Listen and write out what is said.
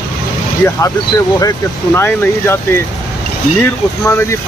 ये हादसे वो है कि सुनाए नहीं जाते। मीर उस्मान अली।